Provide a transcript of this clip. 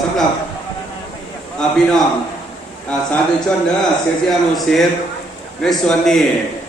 สำหรับ พี่น้อง สาธุชนเด้อ ศิษยานุศิษย์ ในส่วนนี้